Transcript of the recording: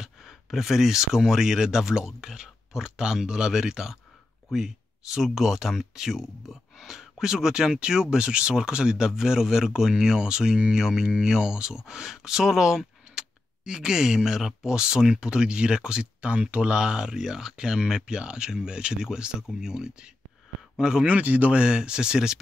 Preferisco morire da vlogger, portando la verità qui su Gotham Tube. Qui su Gotham Tube è successo qualcosa di davvero vergognoso, ignominioso. Solo i gamer possono imputridire così tanto l'aria che a me piace invece di questa community. Una community dove se si respira